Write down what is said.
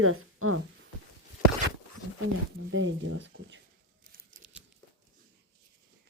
А. Ну, понятно, де я діла скотч?